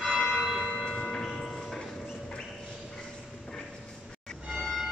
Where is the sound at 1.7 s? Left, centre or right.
Centre.